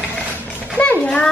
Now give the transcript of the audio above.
Naja.